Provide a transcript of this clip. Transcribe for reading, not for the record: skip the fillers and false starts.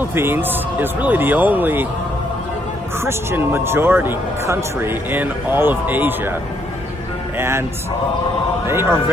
Philippines is really the only Christian majority country in all of Asia, and they are